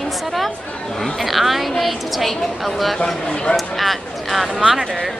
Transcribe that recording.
Set up, and I need to take a look at the monitor.